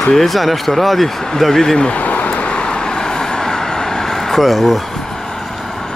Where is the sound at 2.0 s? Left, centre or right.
Left.